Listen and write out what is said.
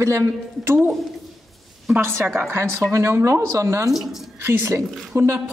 Willem, du machst ja gar kein Sauvignon Blanc, sondern Riesling. 100%